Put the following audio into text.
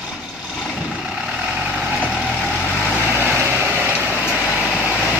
(no speech)